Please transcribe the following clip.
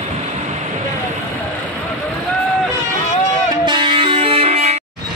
(no speech)